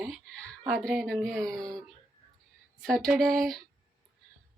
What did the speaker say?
ಆದರೆ ನನಗೆ ಸ್ಯಾಟರ್ಡೇ.